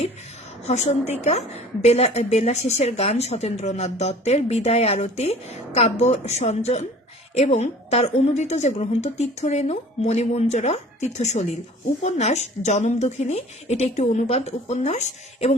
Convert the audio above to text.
হসন্তিকা, বেলা শেষের গান সত্যেন্দ্রনাথ দত্তের, বিদায় আরতি, কাব্য সঞ্জন এবং তার অনুদিত যে গ্রন্থ তীর্থরেণু, মণিমঞ্জরা, তীর্থসলিল। উপন্যাস জনম দুঃখিনী, এটি একটি অনুবাদ উপন্যাস এবং।